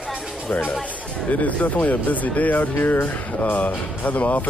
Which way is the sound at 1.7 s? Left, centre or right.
Left.